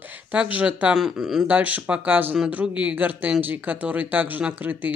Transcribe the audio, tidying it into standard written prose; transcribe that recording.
Также там дальше показаны другие гортензии, которые также накрыты.